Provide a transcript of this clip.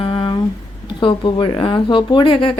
Soap പൊടിയൊക്കെ.